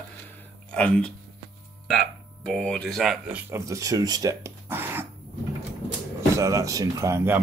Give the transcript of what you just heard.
And that board is out of the two-step. So that's in Crown.